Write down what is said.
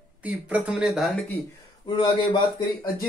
प्रथम ने धारण की। उन्होंने आगे बात करी अजय।